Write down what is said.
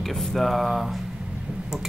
If the okay.